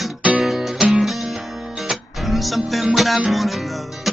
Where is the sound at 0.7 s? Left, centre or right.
Centre.